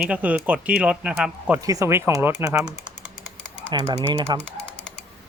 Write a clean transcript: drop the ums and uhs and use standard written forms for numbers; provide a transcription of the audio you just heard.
นี่ก็คือกดที่รถนะครับ กดที่สวิตช์ของรถนะครับ แบบนี้นะครับ